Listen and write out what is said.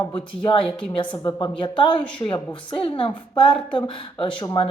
Мабуть, я, яким я себе пам'ятаю, що я був сильним, впертим, що в мене